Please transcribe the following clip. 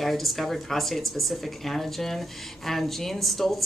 I discovered prostate-specific antigen, and Gene Stoltz.